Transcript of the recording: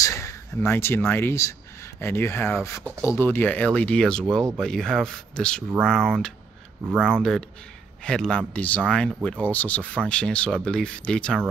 1990s, and you have, although they are LED as well, but you have this rounded headlamp design with all sorts of functions. So I believe daytime.